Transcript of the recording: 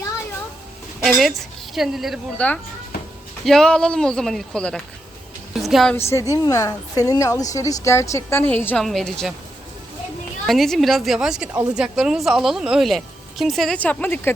Yağ yok. Evet, kendileri burada. Yağı alalım o zaman ilk olarak. Rüzgar, bir şey diyeyim mi? Seninle alışveriş gerçekten heyecan verici. Anneciğim, biraz yavaş git, alacaklarımızı alalım öyle. Kimseye de çarpma, dikkat.